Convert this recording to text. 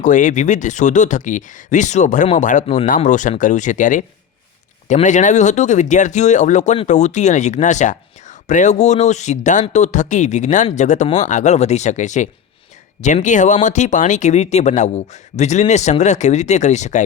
વિવિધ શોધો થકી વિશ્વભરમાં ભારતનું નામ રોશન કર્યું છે. ત્યારે તેમણે જણાવ્યું હતું કે વિદ્યાર્થીઓએ અવલોકન પ્રવૃત્તિ અને જિજ્ઞાસા, પ્રયોગોનો સિદ્ધાંતો થકી વિજ્ઞાન જગતમાં આગળ વધી શકે છે. જેમ કે હવામાંથી પાણી કેવી રીતે બનાવવું, વીજળીને સંગ્રહ કેવી રીતે કરી શકાય.